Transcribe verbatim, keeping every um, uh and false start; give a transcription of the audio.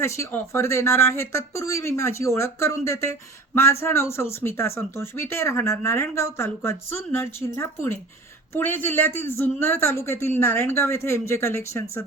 अशी ऑफर देणार आहे. तत्पूर्वी मी माझी ओळख करून देते. माझं नाव सौस्मिता संतोष विटे, राहणार नारायणगाव, तालुका जुन्नर, जिल्हा पुणे. पुणे जिल्ह्यातील जुन्नर तालुक्यातील नारायणगाव येथे एम जे कलेक्शनचं.